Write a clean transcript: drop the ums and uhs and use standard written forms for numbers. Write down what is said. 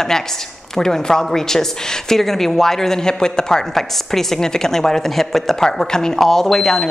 Up next, we're doing frog reaches. Feet are going to be wider than hip width apart. In fact, it's pretty significantly wider than hip width apart. We're coming all the way down in